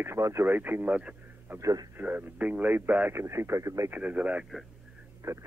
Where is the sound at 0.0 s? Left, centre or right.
Right.